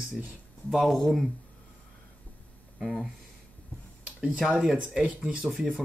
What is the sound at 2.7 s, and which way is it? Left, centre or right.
Speech, centre.